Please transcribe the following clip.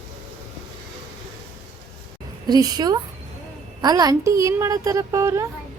ರಿಶು, ಅಲ್ಲ, ಆಂಟಿ ಏನು ಮಾಡತ್ತಾರಪ್ಪ ಅವರು?